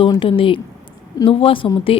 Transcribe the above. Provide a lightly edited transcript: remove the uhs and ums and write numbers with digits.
ఉంటుంది. నువ్వా సుమతి?